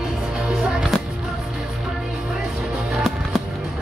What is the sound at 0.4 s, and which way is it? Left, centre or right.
Music, centre.